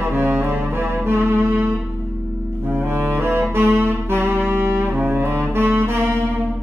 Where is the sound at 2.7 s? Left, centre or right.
Right.